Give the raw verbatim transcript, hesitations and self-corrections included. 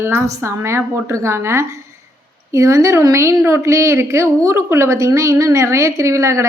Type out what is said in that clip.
எல்லாம் செமையாக போட்டிருக்காங்க. இது வந்து மெயின் ரோட்லேயே இருக்குது. ஊருக்குள்ளே பார்த்திங்கன்னா இன்னும் நிறைய திருவிழா கடை.